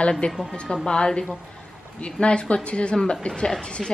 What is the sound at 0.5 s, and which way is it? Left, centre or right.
Speech, left.